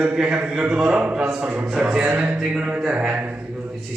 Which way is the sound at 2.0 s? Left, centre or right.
Right.